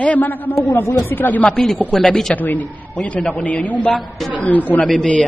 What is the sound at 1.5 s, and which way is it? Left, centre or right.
Speech, centre.